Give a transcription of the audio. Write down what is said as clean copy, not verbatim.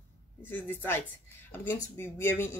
This is the tight I'm going to be wearing.